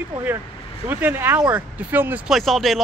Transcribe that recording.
People here within an hour to film this place all day long.